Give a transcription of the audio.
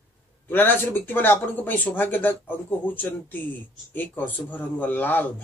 ତୁଳା ରାଶିର ବ୍ୟକ୍ତିମାନେ, ଆପଣଙ୍କ ପାଇଁ ସୌଭାଗ୍ୟଦାୟକ ଅଙ୍କ ହେଉଛନ୍ତି 1, ଶୁଭ ରଙ୍ଗ ଲାଲ।